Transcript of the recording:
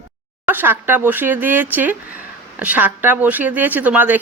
শাকটা বসিয়ে দিয়েছি, তোমরা।